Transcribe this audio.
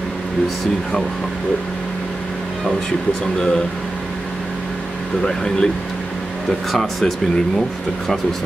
You see how she puts on the right hind leg. The cast has been removed. The cast was